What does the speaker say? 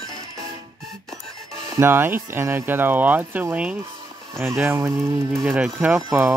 Nice, and I got a lots of rings. And then we need to get a careful.